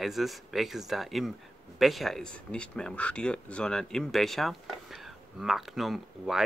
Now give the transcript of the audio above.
Eises, welches da im Becher ist, nicht mehr am Stiel, sondern im Becher. Magnum White.